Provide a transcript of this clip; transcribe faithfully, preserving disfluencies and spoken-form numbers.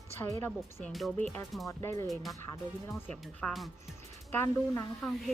ใช้ระบบเสียง Dolby Atmos ได้เลยนะคะ โดยที่ไม่ต้องเสียบหูฟัง การดูหนังฟังเพลง